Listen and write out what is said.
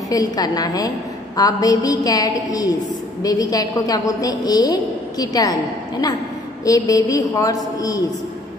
Fill करना है। A baby cat is, baby cat को क्या बोलते हैं? ए किटन, है ना। A baby horse is.